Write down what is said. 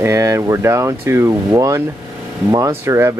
And we're down to one monster.